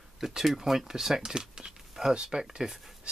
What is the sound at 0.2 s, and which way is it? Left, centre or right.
Speech, centre.